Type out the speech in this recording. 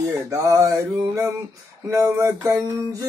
दारुणं नवकञ्ज।